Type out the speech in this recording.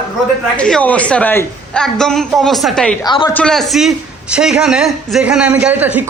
কি অবস্থা ভাই, একদম অবস্থা টাইট। আবার চলে আসছি সেইখানে যেখানে আমি গাড়িটা ঠিক।